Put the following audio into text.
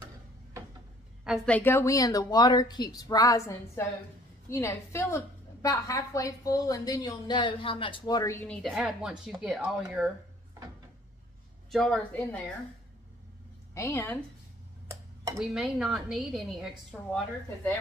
As they go in, the water keeps rising. So, you know, fill it about halfway full, and then you'll know how much water you need to add once you get all your jars in there. And we may not need any extra water because